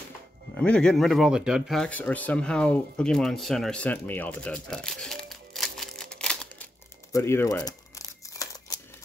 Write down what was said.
I'm either getting rid of all the dud packs or somehow Pokemon Center sent me all the dud packs. But either way.